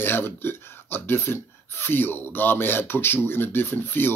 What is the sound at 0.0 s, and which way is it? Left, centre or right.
Speech, left.